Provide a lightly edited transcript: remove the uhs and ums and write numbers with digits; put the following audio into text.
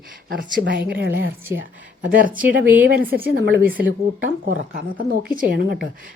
ഇറച്ചി ഭയങ്കര ഇളയ ഇറച്ചിയാണ്. അത് ഇറച്ചിയുടെ വേവനുസരിച്ച് നമ്മൾ വിസിൽ കൂട്ടാം കുറക്കാം, അതൊക്കെ നോക്കി ചെയ്യണം കേട്ടോ.